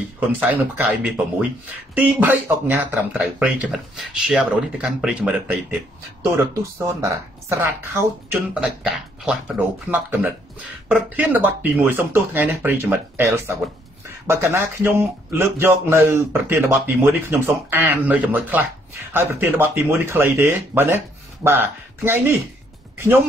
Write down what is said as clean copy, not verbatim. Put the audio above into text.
ហ៊ុនសែននឹងផ្កាយមាស6 ទី3 អុកញ៉ាត្រឹមត្រូវ។ ប្រិយមិត្ត share វីដេអូនេះទៅកាន់ប្រិយមិត្តដទៃទៀត។ ទូរទស្សន៍សូនតារាស្រាតខោជនផ្ដាច់ការផ្លាស់ប្ដូរផ្នត់គំនិត។ ប្រធានបទទី1 សូមទោសថ្ងៃនេះប្រិយមិត្តអែលសាវុត បើកាលណាខ្ញុំលើកយកនៅប្រធានបទទី1នេះ ខ្ញុំសូមអាននៅចំណុចខ្លះ ហើយប្រធានបទទី1នេះខ្លីទេបាទណា។ បាទ ថ្ងៃនេះខ្ញុំ